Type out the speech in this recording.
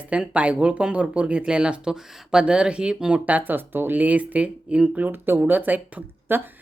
आणि पायघोळ पण भरपूर घेतलेला असतो, पदरही मोठाच असतो, लेस ते इन्क्लूड तेवढंच आहे फक्त.